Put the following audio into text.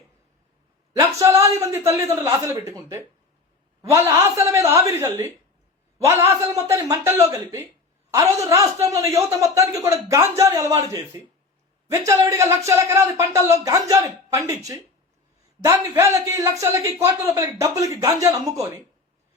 లక్షలాది మంది తల్లిదండ్రులు ఆశలు పెట్టుకుంటే వాళ్ళ ఆశల మీద ఆవిరి చల్లి వాళ్ళ ఆశల మొత్తాన్ని మంటల్లో కలిపి ఆ రోజు రాష్ట్రంలోని యువత మొత్తానికి కూడా గాంజాని అలవాటు చేసి విచ్చలవిడిగా లక్షల ఎకరాల పంటల్లో గాంజాని పండించి దాన్ని వేలకి లక్షలకి కోట్ల రూపాయలకి డబ్బులకి గాంజాని అమ్ముకొని.